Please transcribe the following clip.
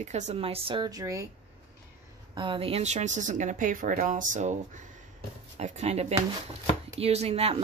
Because of my surgery. The insurance isn't going to pay for it all, so I've kind of been using that